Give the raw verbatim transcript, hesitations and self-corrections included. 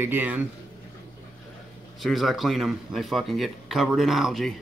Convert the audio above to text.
Again. As soon as I clean them, they fucking get covered in algae.